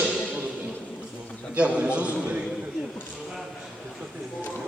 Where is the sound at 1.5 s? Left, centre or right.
Right.